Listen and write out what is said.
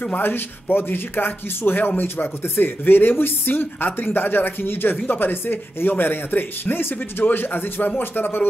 Filmagens podem indicar que isso realmente vai acontecer. Veremos sim a Trindade Aracnídea vindo aparecer em Homem-Aranha 3. Nesse vídeo de hoje, a gente vai mostrar para